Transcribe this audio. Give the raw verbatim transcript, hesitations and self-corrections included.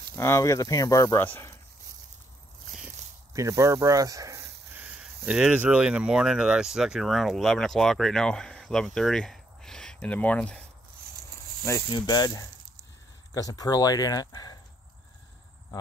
Uh, we got the peanut butter broth. Peanut butter broth. It is early in the morning. It's actually around eleven o'clock right now, eleven thirty in the morning. Nice new bed. Got some perlite in it.